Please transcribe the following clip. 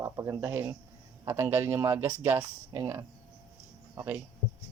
Papagandahin, tatanggalin yung mga gasgas, ganyan. Okay.